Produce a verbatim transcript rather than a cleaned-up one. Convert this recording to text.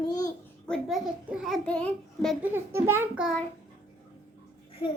Good boy to heaven, bad boy to banker.